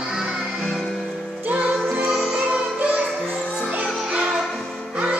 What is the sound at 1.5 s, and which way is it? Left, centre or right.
Music, centre.